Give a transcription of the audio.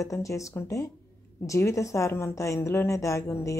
చేసుకుంటే జీవిత సారమంతా ఇందులోనే దాగి ఉంది.